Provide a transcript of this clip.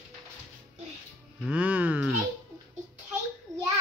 Mmm.